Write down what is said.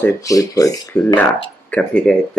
E poi più là capirete.